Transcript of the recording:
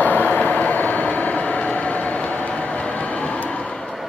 (no speech)